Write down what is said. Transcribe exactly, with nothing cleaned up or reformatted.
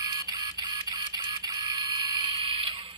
(no speech)